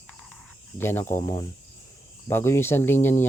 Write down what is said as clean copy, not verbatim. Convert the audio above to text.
Diyan ang common. Bago yung isang linya niya.